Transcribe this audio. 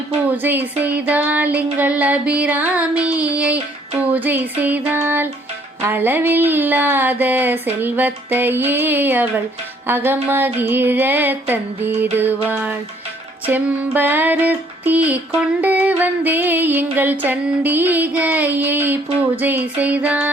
பூஜை செய்தால் எங்கள் அபிராமியை பூஜை செய்தால் அளவில்லாத செல்வத்தையே அவள் அகமகிழ தந்திடுவாள். செம்பருத்தி கொண்டு வந்தே எங்கள் சண்டிகையை பூஜை செய்தால்.